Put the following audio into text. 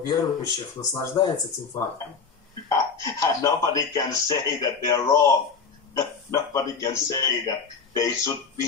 Верующих наслаждается этим фактом. And nobody can say that they are wrong. Nobody can say that they should be.